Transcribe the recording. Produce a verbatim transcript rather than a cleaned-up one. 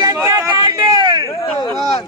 Party.